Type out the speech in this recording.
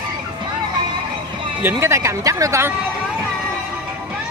Vịnh cái tay cầm chắc nữa con.